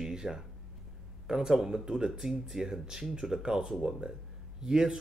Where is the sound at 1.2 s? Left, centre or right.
Centre.